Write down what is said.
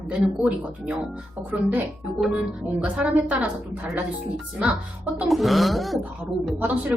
되는 꼴이거든요. 그런데 요거는 뭔가 사람에 따라서 좀 달라질 수는 있지만 어떤 분은 먹고 바로 뭐 화장실을